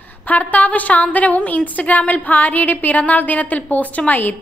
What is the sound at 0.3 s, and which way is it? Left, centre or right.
A woman's voice, left.